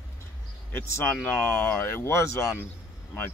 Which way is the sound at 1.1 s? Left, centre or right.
Left.